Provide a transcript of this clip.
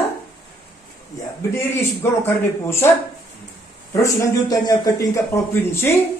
Ya, berdiri Golkar di pusat, terus lanjutannya ke tingkat provinsi.